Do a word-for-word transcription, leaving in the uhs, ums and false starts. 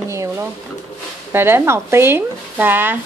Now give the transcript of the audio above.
Nhiều luôn. Rồi đến màu tím và.